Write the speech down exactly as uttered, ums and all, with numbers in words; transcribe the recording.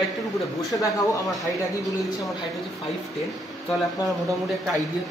বাইকটার উপরে বসে দেখাবো। আমার হাইট আগেই বলে দিচ্ছি, আমার হাইট হচ্ছে ফাইভ টেন। তাহলে আপনারা মোটামুটি একটা আইডিয়া।